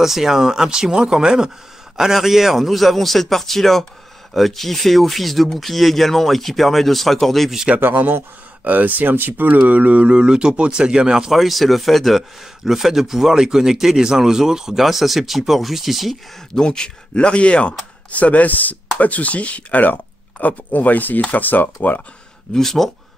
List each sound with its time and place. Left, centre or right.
0.0 s speech: centre
7.8 s speech: right
9.6 s speech: right
10.1 s speech: centre
11.3 s speech: centre
16.5 s speech: centre; by 22.0 s left
22.5 s speech: centre